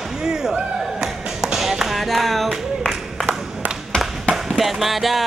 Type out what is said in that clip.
Yeah. That's my dog. That's my dog.